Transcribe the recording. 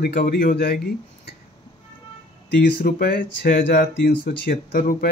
Recovery हो जाएगी 30 रुपये, 6,376 रुपये।